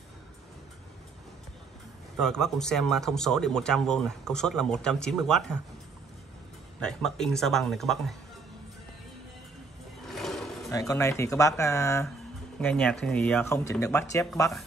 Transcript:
Rồi các bác cùng xem thông số điện 100V này, công suất là 190W ha. Đấy, mắc in ra bằng này các bác này. Đấy, con này thì các bác nghe nhạc thì không chỉnh được bass chép các bác ạ.